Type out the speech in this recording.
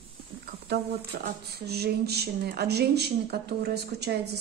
Когда вот от женщины, которая скучает за